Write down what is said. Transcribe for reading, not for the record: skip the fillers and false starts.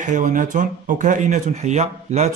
حيوانات أو كائنات حية لا.